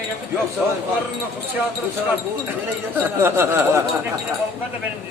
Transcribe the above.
Yok, tavuklarını fırçatını çıkart. Bu nereye gidersen Balıklar da benim.